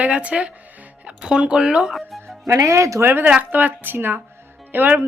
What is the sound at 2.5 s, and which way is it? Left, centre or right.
Speech, right.